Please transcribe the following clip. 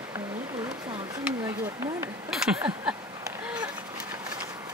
โอ้ยดูลูกสาวที่เหงื่อหยดนั่น